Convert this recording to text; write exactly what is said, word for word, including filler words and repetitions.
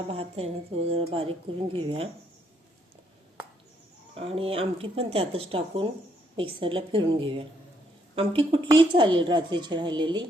भात आहे ना तो जरा बारीक करून घेऊया आणि आमटी पण त्यातच टाकून मिक्सरला फिरून घेऊया. आमटी कुठलीही चालेल रात्रीची राहिलेली.